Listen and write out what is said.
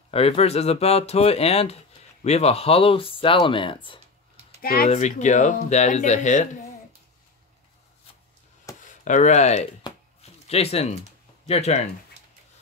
Our reverse is a Baltoy, and we have a Holo Salamence. So there we go. That is a hit. All right. Jason, your turn.